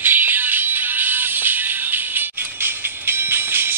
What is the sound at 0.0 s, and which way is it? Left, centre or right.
Music, right.